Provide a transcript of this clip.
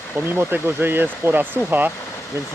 Pomimo tego, że jest pora sucha, więc